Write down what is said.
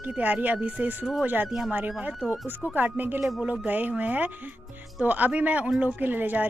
की तैयारी अभी से शुरू हो जाती है हमारे वहाँ, तो उसको काटने के लिए वो लोग गए हुए हैं। तो अभी मैं उन लोग के लिए ले जा।